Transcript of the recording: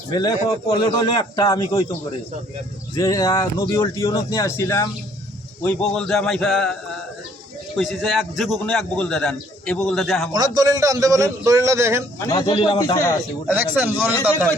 মেলে কলেট হলো একটা, আমি কইতো করে যে নবী টিউনত নিয়ে আসছিলাম, ওই বগল দেয়া মাইফা কইছি যে এক যে কোনো এক বগল দেন, এই বগল দেয়া। ওনার দলিলটা আনতে বলেন, দলিলটা দেখেন। না, দলিল আমার টাকা আছে। দেখছেন দলিলটা?